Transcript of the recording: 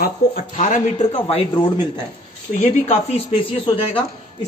आपको 18 मीटर का wide road मिलता है, तो ये भी काफी स्पेसियस हो जाएगा।